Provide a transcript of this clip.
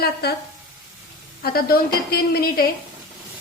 लागतात. आता 2 ते 3 मिनिटे.